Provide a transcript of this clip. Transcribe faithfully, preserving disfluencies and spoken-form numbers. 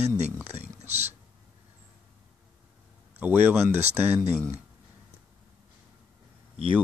Things, a way of understanding you.